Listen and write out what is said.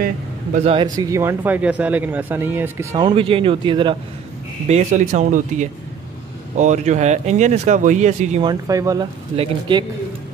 बज़ाहिर CG 125 जैसा है, लेकिन वैसा नहीं है। इसकी साउंड भी चेंज होती है, ज़रा बेस वाली साउंड होती है। और जो है इंजन इसका वही है CG 125 वाला, लेकिन किक।